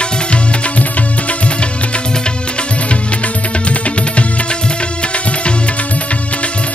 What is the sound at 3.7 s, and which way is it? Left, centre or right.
Music, left.